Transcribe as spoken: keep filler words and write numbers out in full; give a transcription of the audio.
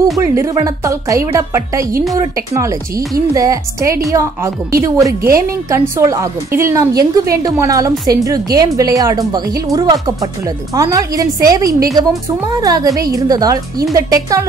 Google நிறுவனத்தால் கைவிடப்பட்ட இன்னொரு டெக்னாலஜி இந்த ஸ்டேடியா ஆகும். இது ஒரு கேமிங் கன்சோல் ஆகும். இதில் நாம் எங்கு வேண்டுமானாலும் சென்று கேம் விளையாடும் வகையில் உருவாக்கப்பட்டுள்ளது. ஆனால் இதன் சேவை மிகவும் சுமாராகவே இருந்ததால் இந்த டெக்னாலஜி.